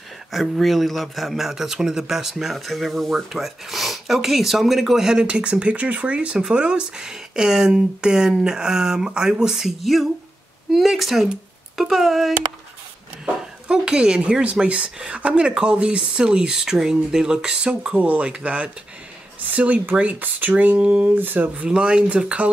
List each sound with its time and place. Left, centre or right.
0.3 s speech: centre
5.2 s speech: right; by 12.4 s centre
13.2 s speech: centre
17.9 s speech: right
21.5 s speech: centre